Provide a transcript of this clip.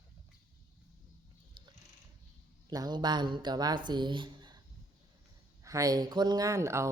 หลังบ้านก็ว่าสิให้คนงานเอา